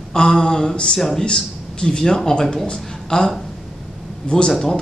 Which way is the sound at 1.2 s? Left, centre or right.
Left.